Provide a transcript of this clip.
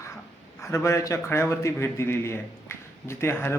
हरभऱ्याच्या खळ्यावरती भेट दिलेली आहे, जिथे.